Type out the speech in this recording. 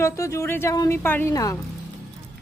যত জোরে যাও আমি পারি না।